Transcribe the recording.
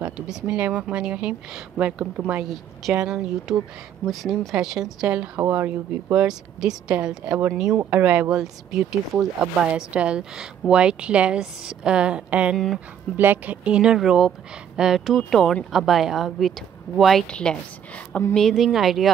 Bismillahirrahmanirrahim. Welcome to my channel YouTube Muslim Fashion Style. How are you viewers? This style, our new arrivals, beautiful abaya style, white lace and black inner robe, two-tone abaya with white lace. Amazing idea.